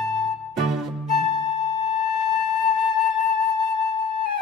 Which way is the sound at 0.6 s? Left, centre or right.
Centre.